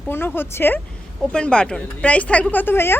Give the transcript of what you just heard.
পূর্ণ হচ্ছে open button. Price থাকবে কত ভাইয়া?